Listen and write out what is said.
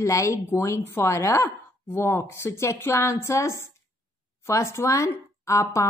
Like going for a walk. So check your answers. First one, a.